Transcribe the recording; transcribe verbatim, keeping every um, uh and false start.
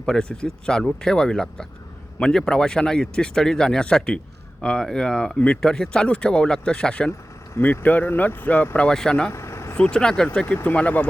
परिस्थितीत चालू ठेवावी लागतात. म्हणजे प्रवाशांना इच्छितस्थळी जाण्यासाठी मीटर हे चालूच ठेवावं लागतं. शासन मीटरनंच प्रवाशांना सूचना करतं की तुम्हाला बाबा.